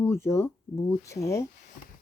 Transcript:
무죠. 무체.